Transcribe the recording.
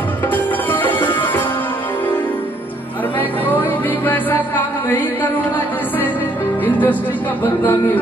और मैं कोई भी वैसा काम नहीं करूंगा जिससे इंडस्ट्री का बदनामी हो।